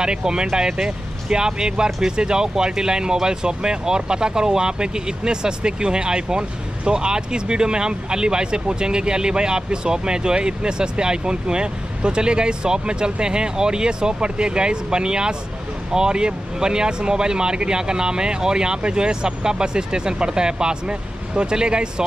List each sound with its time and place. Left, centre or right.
0.0 s speech: right